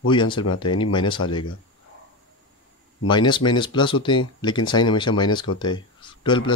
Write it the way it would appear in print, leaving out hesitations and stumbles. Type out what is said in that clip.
वही आंसर में आता है, यानी माइनस आ जाएगा। Minus minus plus होते हैं, लेकिन साइन हमेशा माइनस का होता है। 12 प्लस।